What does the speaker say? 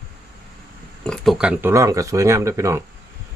ตัวกันตัวร่องก็สวยงามด้วยพี่น้อง